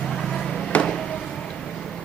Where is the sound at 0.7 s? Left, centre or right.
Left.